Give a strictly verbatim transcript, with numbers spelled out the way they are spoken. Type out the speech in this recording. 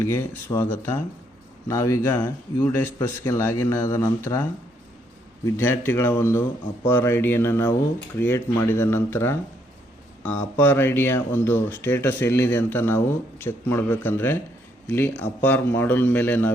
ಗೆ ಸ್ವಾಗತ. ನಾವೀಗ you dies ಪ್ಲಸ್ಗೆ login ಆದ ನಂತರ ವಿದ್ಯಾರ್ಥಿಗಳ ಒಂದು ಅಪಾರ್ ಐ ಡಿಯನ್ನು ನಾವು ಕ್ರಿಯೇಟ್ ಮಾಡಿದ ನಂತರ ಆ ಅಪಾರ್ ಐ ಡಿಯ ಒಂದು ಸ್ಟೇಟಸ್ ಎಲ್ಲಿದೆ ಅಂತ ನಾವು ಚೆಕ್ ಮಾಡಬೇಕಂದ್ರೆ, ಇಲ್ಲಿ ಅಪಾರ್ ಮಾಡ್ಯೂಲ್ ಮೇಲೆ ನಾವು.